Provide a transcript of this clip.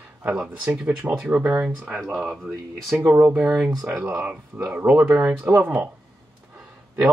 I love the Sinkevich multi-row bearings. I love the single row bearings. I love the roller bearings. I love them all. They